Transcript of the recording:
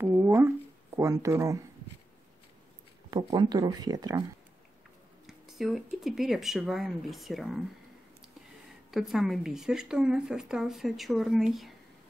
По контуру фетра. Все, и теперь обшиваем бисером. Тот самый бисер, что у нас остался, черный.